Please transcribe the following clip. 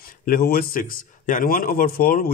اللي هو 6، يعني 1 over 4.